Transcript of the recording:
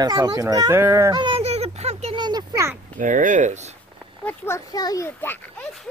And a pumpkin right there. And then there's a pumpkin in the front. There is. Which will show you that.